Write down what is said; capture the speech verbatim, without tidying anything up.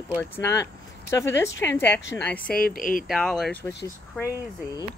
It's not. So for this transaction, I saved eight dollars, which is crazy.